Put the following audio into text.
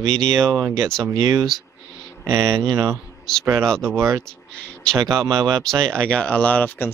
Video and get some views and, you know, spread out the word. Check out my website. I got a lot of